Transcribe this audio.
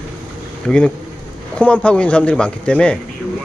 여기는 코만 파고 있는 사람들이 많기 때문에.